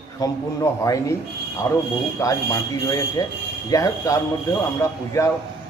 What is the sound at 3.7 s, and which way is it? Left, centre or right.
A man's voice, centre.